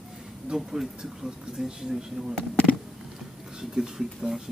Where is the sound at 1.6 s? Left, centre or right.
Centre.